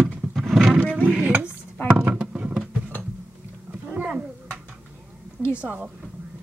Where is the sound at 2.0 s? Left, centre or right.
Right.